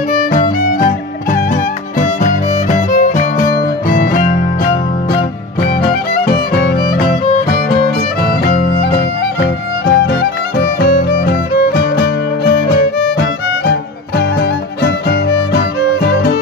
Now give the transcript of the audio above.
(no speech)